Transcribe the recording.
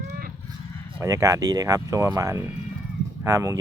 บรรยากาศดีเลยครับ ช่วงประมาณ5 โมง